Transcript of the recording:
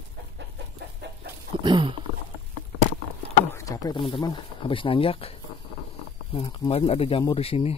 Capek teman-teman, habis nanjak. Nah, kemarin ada jamur di sini.